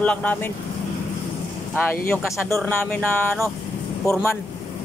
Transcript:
Lang namin. Yun yung kasador namin na ano, foreman.